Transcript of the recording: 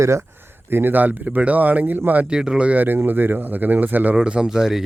തരാം. ഇനി താല്പര്യപ്പെടുകയാണെങ്കിൽ മാറ്റിയിട്ടുള്ള കാര്യങ്ങൾ തരും. അതൊക്കെ നിങ്ങൾ സെല്ലറോട് സംസാരിക്കുക.